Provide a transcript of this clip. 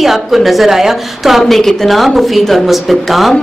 आपको नजर आया तो आपने कितना मुफीद और मुस्बत काम।